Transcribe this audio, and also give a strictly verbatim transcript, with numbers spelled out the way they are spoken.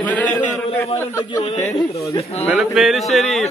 പേര് ശരി.